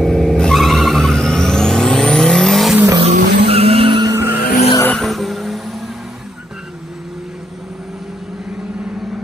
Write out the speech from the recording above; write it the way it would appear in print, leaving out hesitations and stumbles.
(no speech)